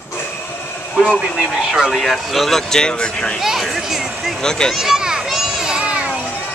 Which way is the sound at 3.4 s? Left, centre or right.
Centre.